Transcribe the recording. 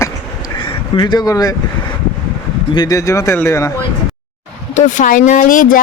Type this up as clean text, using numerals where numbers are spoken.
Video করবে, ভিডিওর জন্য তেল দেবে না। তো ফাইনালি যা।